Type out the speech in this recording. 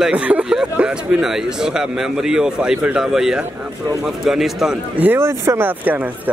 Like you, yeah. That's be nice. You have memory of Eiffel Tower, yeah? I'm from Afghanistan. He was from Afghanistan.